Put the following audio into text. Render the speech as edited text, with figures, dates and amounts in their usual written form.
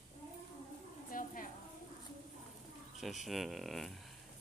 不要拍啊！这是。